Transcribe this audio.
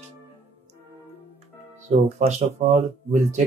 So first of all, we'll check